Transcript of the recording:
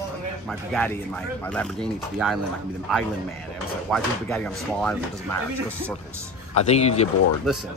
My Bugatti and my Lamborghini to the island. I can be the island man. And I was like, why do Bugatti on a small island? It doesn't matter. It just goes in circles. I think you'd get bored. Listen.